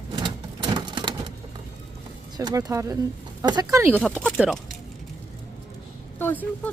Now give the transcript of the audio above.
제발 다른. 아, 색깔은 이거 다 똑같더라. 또 심포.